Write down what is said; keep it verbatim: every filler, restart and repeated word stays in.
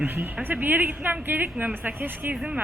Mesela bir yere gitmem gerekmiyor mesela, keşke izin.